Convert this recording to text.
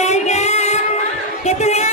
Ketua.